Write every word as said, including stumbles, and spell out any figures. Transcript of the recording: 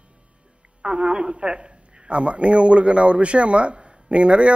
ஆ ஆமாம் சார். ஆமாம், நீங்கள் உங்களுக்கு நான் ஒரு விஷயமா, நீங்கள் நிறைய